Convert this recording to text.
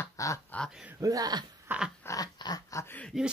よし。